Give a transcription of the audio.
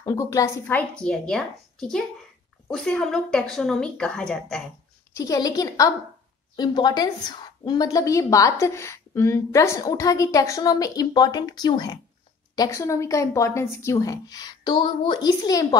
उनको क्लासिफाइड किया गया, ठीक है, उसे हम लोग टैक्सोनॉमी कहा जाता है, ठीक है। लेकिन अब इम्पोर्टेंस, मतलब ये बात प्रश्न उठा कि टैक्सोनॉमी इम्पोर्टेंट क्यों है, टैक्सोनॉमी का इम्पोर्टेंस क्यों है, तो वो इसलिए।